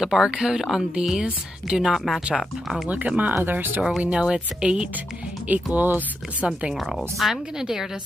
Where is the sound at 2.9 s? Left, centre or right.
Right.